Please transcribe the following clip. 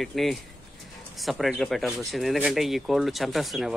వీటిని సపరేట్గా పెట్టాల్సి వచ్చింది, ఎందుకంటే ఈ కోళ్ళు చంపేస్తున్నాయి.